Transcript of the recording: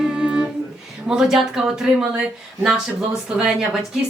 Молодятка отримали наше благословення батьків.